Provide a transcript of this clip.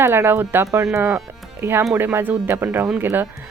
आला होता, पण ह्यामुळे माझं उद्यापन राहून गेलं.